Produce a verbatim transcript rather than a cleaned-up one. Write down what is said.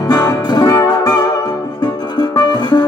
(no speech)